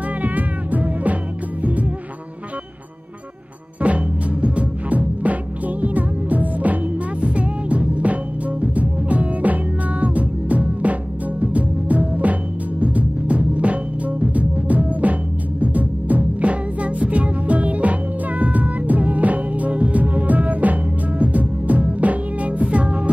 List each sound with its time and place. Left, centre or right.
0.2 s music: right
3.8 s music: right